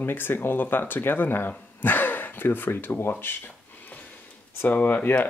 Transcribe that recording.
Mixing all of that together now. Feel free to watch. So yeah,